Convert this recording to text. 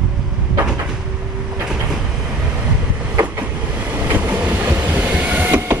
(no speech)